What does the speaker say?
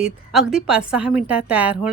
अगदी 5-6 मिनिटात तयार होणार.